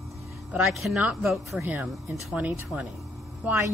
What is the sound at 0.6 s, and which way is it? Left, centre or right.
Speech, centre.